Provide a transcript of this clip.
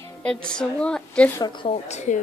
It's a lot difficult to